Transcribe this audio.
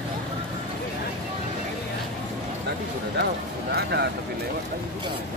Tadi sudah ada, tapi lewat lagi sudah.